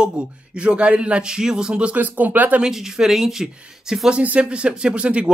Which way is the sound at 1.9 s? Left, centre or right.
Right.